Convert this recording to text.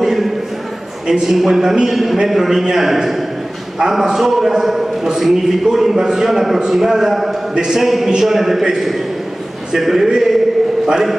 En 50.000 metros lineales. Ambas obras nos significó una inversión aproximada de 6 millones de pesos. Se prevé para